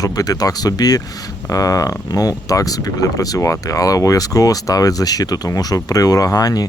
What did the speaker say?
Робити так собі, ну, так собі буде працювати. Але обов'язково ставить защиту, тому що при урагані.